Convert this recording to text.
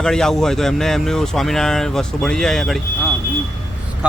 આગળ આવવું હોય તો એમને એમનું સ્વામિનારાયણ વસ્તુ મળી જાય આગળ? હા.